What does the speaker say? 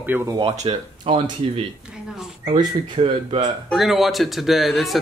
Be able to watch it on TV. I know. I wish we could, but we're going to watch it today. They said